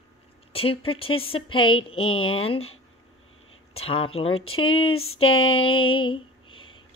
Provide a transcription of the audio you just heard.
To participate in Toddler Tuesday.